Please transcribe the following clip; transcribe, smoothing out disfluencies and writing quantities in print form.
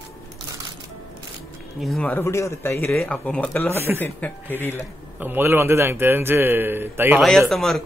இது மறுபடியும் ஒரு தயிர். அப்போ முதல்ல வந்து என்ன தெரியல. முதல்ல வந்து எனக்கு தெரிஞ்சு தயிர் பாயாசமா.